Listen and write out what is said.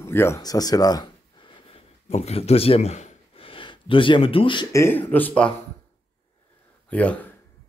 Regarde, ça c'est la... Donc, deuxième douche et le spa. Regarde.